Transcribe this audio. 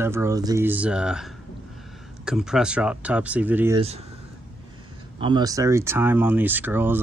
Several of these compressor autopsy videos. Almost every time on these scrolls,